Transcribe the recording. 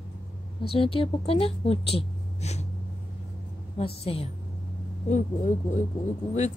마순아 뛰어볼까나? 옳지. 왔어요. 어이구, 어이구, 어이구, 어이구, 왜.